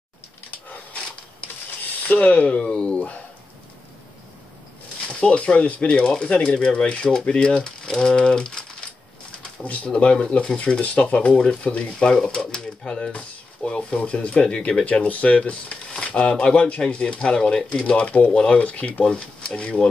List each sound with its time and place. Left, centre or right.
2.1 s speech: left
5.2 s speech: centre
9.8 s speech: centre
17.8 s speech: left
19.0 s speech: centre